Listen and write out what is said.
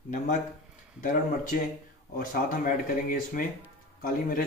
नमक, दरड़ मिर्चें और साथ हम ऐड करेंगे इसमें काली मिर्च।